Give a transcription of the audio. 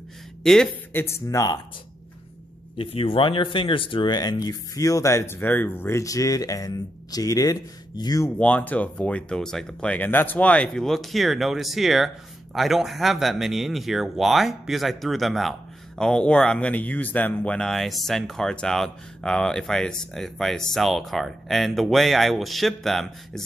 If it's not, if you run your fingers through it and you feel that it's very rigid and jaded, you want to avoid those like the plague. And that's why if you look here, notice here, I don't have that many in here. Why? Because I threw them out. Or I'm going to use them when I send cards out, if I sell a card. And the way I will ship them is